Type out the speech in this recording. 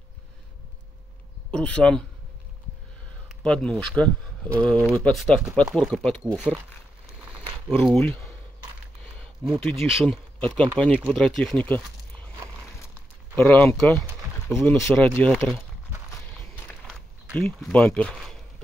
Русам. Подножка, подставка, подпорка под кофр, руль Mood Edition от компании Квадротехника, рамка выноса радиатора и бампер.